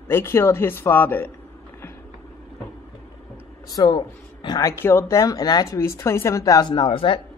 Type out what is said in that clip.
They killed his father. So I killed them, and I had to raise $27,000. That